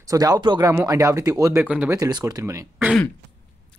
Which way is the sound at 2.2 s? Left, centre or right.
Right.